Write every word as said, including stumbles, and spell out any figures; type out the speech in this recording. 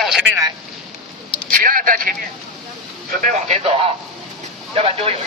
我前面来，其他人在前面，准备往前走哈，要不然就会有。